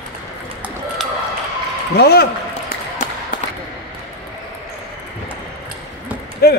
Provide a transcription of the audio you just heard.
Bravo. Evet.